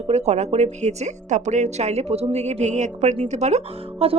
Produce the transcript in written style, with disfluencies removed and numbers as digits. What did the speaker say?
করে কড়া করে ভেজে তারপরে চাইলে প্রথম দিকে ভেঙে একবার নিতে পারো, অথবা।